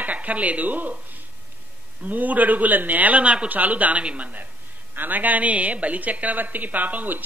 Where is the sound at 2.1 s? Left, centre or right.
Right.